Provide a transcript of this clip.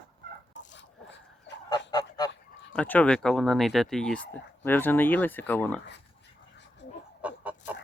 А чого ви, кавуна, не йдете їсти? Ви вже наїлися кавуна?